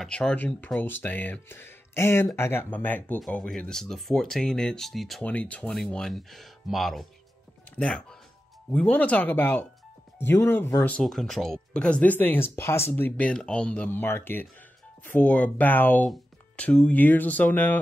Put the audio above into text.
Charging Pro stand, and I got my MacBook over here. This is the 14-inch, the 2021 model. Now, we want to talk about universal control because this thing has possibly been on the market for about 2 years or so now.